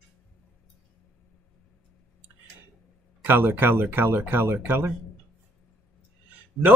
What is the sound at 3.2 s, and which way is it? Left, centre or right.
Speech, right.